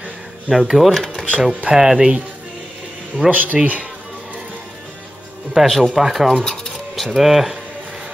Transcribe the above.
No good. So pair the rusty bezel back on to there.